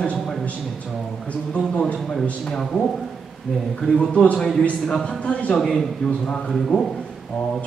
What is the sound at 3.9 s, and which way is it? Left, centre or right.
Speech, left.